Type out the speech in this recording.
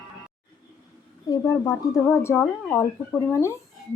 এবার বাটি ধোয়া জল অল্প পরিমাণে।